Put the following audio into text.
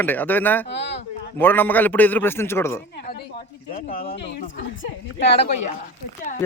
అర్థమైందా? మూఢనమ్మకాలు ఇప్పుడు ఎదురు ప్రశ్నించకూడదు. పేడ కొయ్య.